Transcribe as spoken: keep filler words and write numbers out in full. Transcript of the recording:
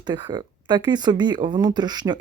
Такий собі внутрішньо.